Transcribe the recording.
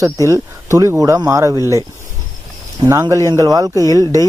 துளி கூட மாறவில்லை. நாங்கள் எங்கள் வாழ்க்கையில்.